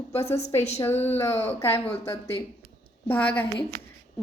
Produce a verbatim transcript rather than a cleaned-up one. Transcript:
खूप असं स्पेशल काय बोलतात ते भाग आहे.